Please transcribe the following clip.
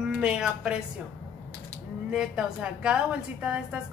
Mega precio. Neta, o sea, cada bolsita de estas.